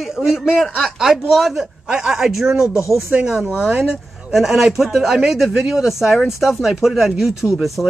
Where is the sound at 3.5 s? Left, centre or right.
Centre.